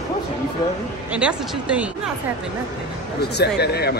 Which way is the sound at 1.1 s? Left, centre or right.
Centre.